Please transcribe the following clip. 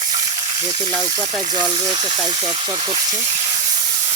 যেহেতু লাউ পাতায় জল রয়েছে তাই চড়চড় করছে।